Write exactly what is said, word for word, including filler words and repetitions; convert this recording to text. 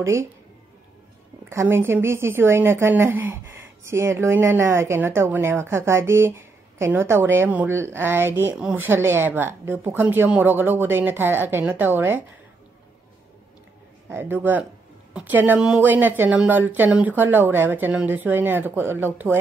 ꯈꯥꯃꯦꯟ ꯁꯦꯝꯕꯤꯁꯤꯁꯨ ꯑꯩꯅ ꯀꯟꯅ ꯁꯤ ꯂꯣꯏꯅꯅ ꯀꯩꯅꯣ ꯇꯧꯕꯅꯦꯕ, ꯈꯔ ꯈꯔꯗꯤ ꯀꯩꯅꯣ ꯇꯧꯔꯦ, ꯃꯨꯜ ꯍꯥꯏꯗꯤ ꯃꯨꯁꯜꯂꯛꯑꯦꯕ꯫ ꯑꯗꯨ ꯄꯨꯈꯝꯁꯤ ꯃꯣꯔꯣꯛ ꯑꯂꯧꯕꯗꯣ ꯑꯩꯅ ꯀꯩꯅꯣ ꯇꯧꯔꯦ꯫ ꯑꯗꯨꯒ ꯆꯅꯝ ꯑꯩꯅ ꯆꯅꯝ ꯆꯅꯝꯁꯨ ꯈꯔ ꯂꯧꯔꯦꯕ, ꯆꯅꯝꯗꯨꯁꯨ ꯑꯩꯅ ꯂꯧꯊꯣꯛꯑꯦ꯫